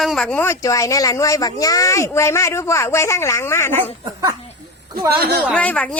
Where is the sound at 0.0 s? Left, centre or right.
Centre.